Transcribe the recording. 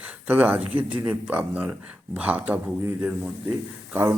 তবে আজকের দিনে আপনার ভাতা ভগিনীদের মধ্যে কারো।